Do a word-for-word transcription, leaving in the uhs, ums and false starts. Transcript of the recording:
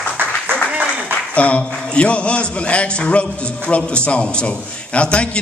Uh, your husband actually wrote the, wrote the song, so I think you.